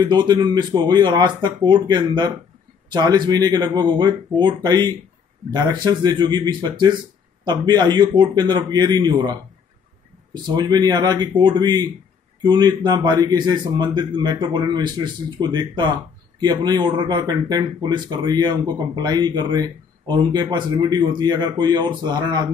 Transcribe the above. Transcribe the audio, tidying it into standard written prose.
2/3/19 को हो गई और आज तक कोर्ट के अंदर 40 महीने के लगभग हो गए। कोर्ट कई डायरेक्शंस दे चुकी 20-25, तब भी आईओ कोर्ट के अंदर अपीयर ही नहीं हो रहा। तो समझ में नहीं आ रहा कि कोर्ट भी क्यों नहीं इतना बारीकी से संबंधित मेट्रोपॉलिटन मजिस्ट्रेट को देखता कि अपने ही ऑर्डर का कंटेम्प्ट पुलिस कर रही है, उनको कंप्लाई नहीं कर रहे और उनके पास रेमेडी होती है। अगर कोई और साधारण आदमी।